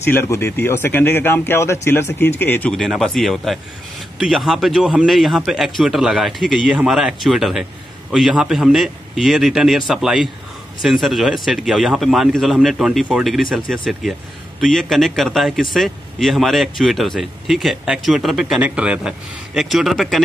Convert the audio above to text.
Chiller को देती है। और सेकेंडरी का काम क्या होता है, चिलर से खींच के एचयू को देना, बस ये होता है। तो यहाँ पे जो हमने यहाँ पे एक्चुएटर लगाया, ठीक है, ये हमारा एक्चुएटर है और यहाँ पे हमने ये return air supply sensor जो है सेट किया। यहाँ पे मान के चलो हमने 24 degree Celsius set किया, तो ये कनेक्ट करता है किससे, ये हमारे एक्चुएटर से, ठीक है। एक्चुएटर पे कनेक्ट रहता है, एक्चुएटर पे कनेक्ट।